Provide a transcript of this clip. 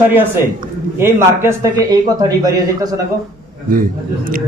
আছে, এই মার্কেজ থেকে এই কথাটি বাড়িয়ে যাইতেছে না গো? জি।